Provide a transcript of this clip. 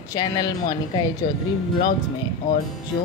Channel Monika A Chaudhary vlogs में। और जो